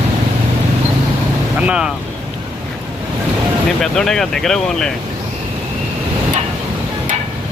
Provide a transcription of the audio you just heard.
అన్న నేను పెద్దోడే కదా, దగ్గర పోన్లే.